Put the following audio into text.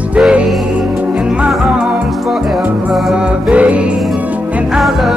Stay in my arms forever, babe, and I love.